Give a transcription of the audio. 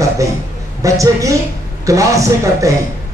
करते हैं, बच्चे की क्लास से करते हैं।